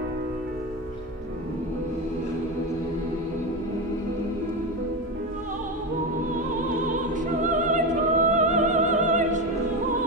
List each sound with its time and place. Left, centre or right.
7.7 s opera: right